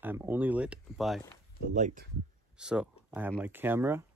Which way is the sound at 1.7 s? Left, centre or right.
Centre.